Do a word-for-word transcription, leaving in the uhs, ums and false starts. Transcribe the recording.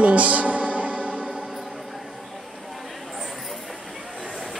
Is.